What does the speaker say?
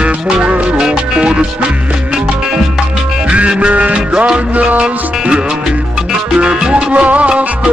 Muero por ti y me engañaste a mí, tú te burlaste.